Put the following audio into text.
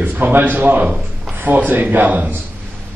Conventional oil, 14 gallons.